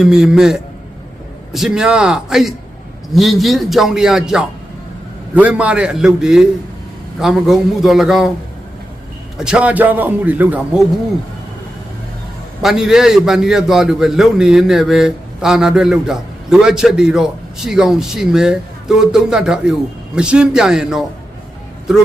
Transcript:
မိမဲ့အရှင်မြတ်အဲ့မြင်ခြင်းအကြောင်းတရားကြောင့်လွဲမှားတဲ့အလုပ်တွေကာမဂုဏ်မှုတော်၎င်းအခြားအခြားသောအမှုတွေလုပ်တာမဟုတ်ဘူး။ပန်နီတဲ့ပန်နီတဲ့သွားလို့ပဲလုံနေရင်လည်းပဲတာနာအတွက်လုပ်တာလိုအပ်ချက်တွေတော့ရှိကောင်းရှိမယ်။သူသုံးသပ်တာတွေကိုမရှင်းပြရင်တော့။